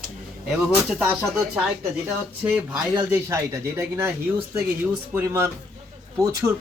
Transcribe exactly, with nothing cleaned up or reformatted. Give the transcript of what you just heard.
এবং হচ্ছে তার সাথে হচ্ছে আরেকটা, যেটা হচ্ছে ভাইরাল যে শাড়িটা, যেটা কিনা হিউজ থেকে হিউজ পরিমাণ প্রচুর।